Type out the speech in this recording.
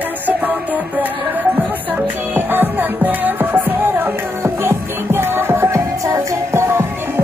다시 보게 돼. 무섭지 않아. 난 새로운 얘기가 펼쳐질 거라는.